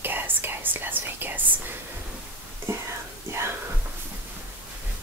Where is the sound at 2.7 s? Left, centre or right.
Right.